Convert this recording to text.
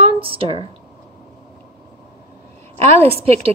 Monster. Alice picked a